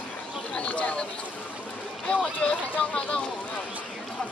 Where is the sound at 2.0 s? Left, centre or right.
Left.